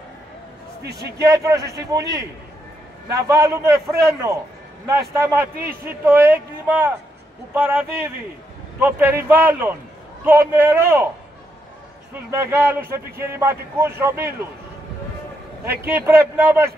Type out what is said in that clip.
Στη συγκέντρωση στη Βουλή, να βάλουμε φρένο, να σταματήσει το έγκλημα που παραδίδει το περιβάλλον, το νερό στους μεγάλους επιχειρηματικούς ομίλους. Εκεί πρέπει να είμαστε.